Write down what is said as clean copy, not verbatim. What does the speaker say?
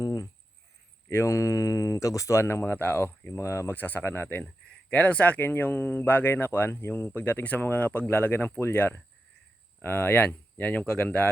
Yung kagustuhan ng mga tao, yung mga magsasaka natin. Kaya lang sa akin, yung bagay na kuan, yung pagdating sa mga paglalagay ng pulyar, yan yung kagandahan.